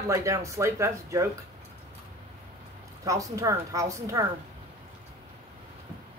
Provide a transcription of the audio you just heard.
Lay down and sleep, that's a joke. Toss and turn, toss and turn.